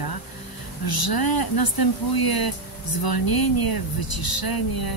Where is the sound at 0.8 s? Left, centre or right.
Left.